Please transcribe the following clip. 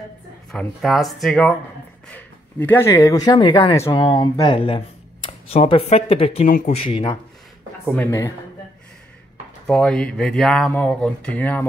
Fantastico. Mi piace che le cucine americane sono belle, sono perfette per chi non cucina, come me. Poi vediamo, continuiamo.